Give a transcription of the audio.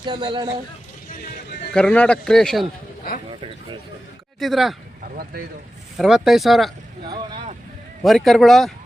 Karnataka creation ಹೇಳ್ತಿದ್ರ? 65,000. ವರಿಕರ್ಗಳ.